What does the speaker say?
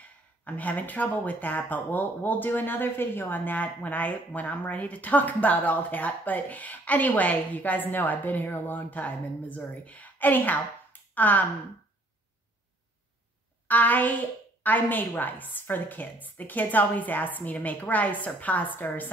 I'm having trouble with that, but we'll do another video on that when I'm ready to talk about all that. But anyway, you guys know I've been here a long time in Missouri. Anyhow, I made rice for the kids. The kids always ask me to make rice or pasta or